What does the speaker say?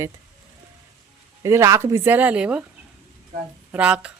इथे राख भिजायला आली बघ. काय? राख.